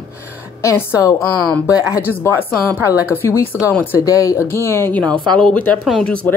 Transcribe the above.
And so, but I had just bought some probably like a few weeks ago, and today, again, you know, follow up with that prune juice, whatever.